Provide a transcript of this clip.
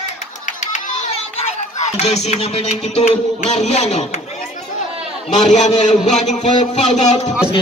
Jersey number 92, Mariano. Mariano warning for foul out.